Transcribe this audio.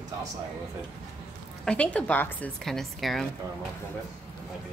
Docile with it. I think the boxes kind of scare them. Throw them off a little bit. That might be.